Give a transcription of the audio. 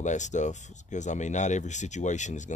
that stuff, because I mean, not every situation is going